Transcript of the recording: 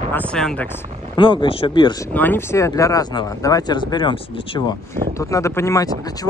Ascendex. Много еще бирж, но они все для разного. Давайте разберемся, для чего. Тут надо понимать, для чего.